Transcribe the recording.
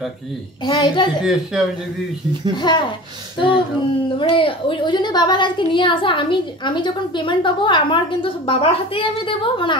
কি? হ্যাঁ, এটা এসছে, আমি দিয়েছি। হ্যাঁ, তো মানে ওই জন্য বাবার আজকে নিয়ে আসা। আমি যখন পেমেন্ট পাবো আমার কিন্তু বাবার হাতেই আমি দেবো, মানে।